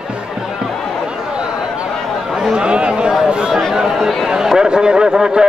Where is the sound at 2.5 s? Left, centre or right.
Right.